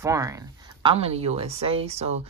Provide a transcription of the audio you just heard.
Foreign. I'm in the USA, so